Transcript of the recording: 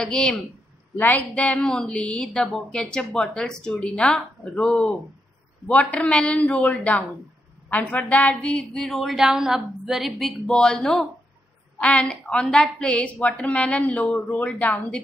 Game. Like them only, the ketchup bottle stood in a row. Watermelon rolled down. And for that we rolled down a very big ball, no? And on that place, watermelon rolled down the